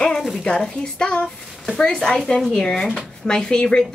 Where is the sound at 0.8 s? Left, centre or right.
Centre.